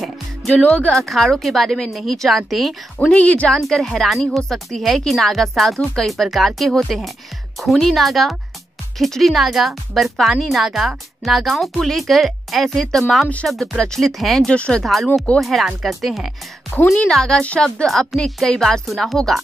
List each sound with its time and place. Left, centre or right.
0.5 s speech: centre
0.9 s speech: centre
3.1 s speech: centre
3.5 s speech: centre
14.5 s a woman's voice: centre
14.8 s speech: centre
16.8 s a woman's voice: centre